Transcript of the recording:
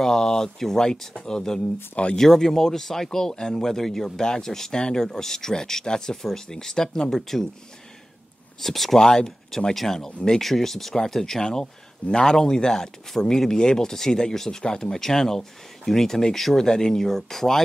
You write the year of your motorcycle and whether your bags are standard or stretched. That's the first thing. Step number two, subscribe to my channel. Make sure you're subscribed to the channel. Not only that, for me to be able to see that you're subscribed to my channel, you need to make sure that in your private